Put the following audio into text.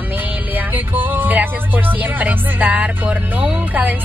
Familia. Gracias por siempre estar, por nunca.